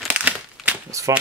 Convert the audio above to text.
It was fun.